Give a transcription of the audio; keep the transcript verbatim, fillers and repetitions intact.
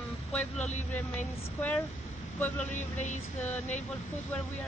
Pueblo Libre main square. Pueblo Libre is the neighborhood where we are.